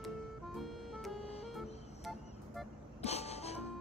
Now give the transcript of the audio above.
(no speech)